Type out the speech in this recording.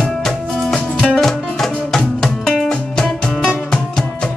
(no speech)